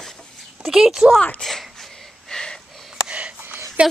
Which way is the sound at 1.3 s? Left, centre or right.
Centre.